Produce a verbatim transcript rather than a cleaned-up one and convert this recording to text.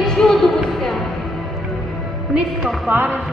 Чудую ся. Нынька в Парижі.